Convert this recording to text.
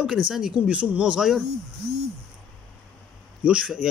ممكن إنسان يكون بيصوم من وهو صغير يشفى.